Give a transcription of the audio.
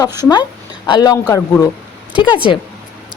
সবসময় লঙ্কার গুঁড়ো, ঠিক আছে।